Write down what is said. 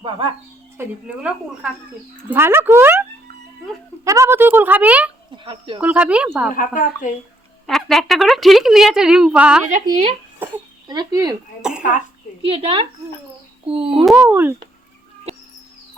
বাবা, ছেলেপিলেগুলো কুল খাচ্ছে। ভালো কুল। এ বাবু, তুই কুল খাবি? কুল খাবি? বাবা, হাতে আছে। একটা একটা করে ঠিক নিয়েছে রিম্পা। এটা কি? এটা কি? এমনি কাশছে। কি এটা? কুল।